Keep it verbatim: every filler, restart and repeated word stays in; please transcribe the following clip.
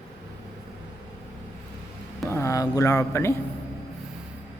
Uh, gula apa ni?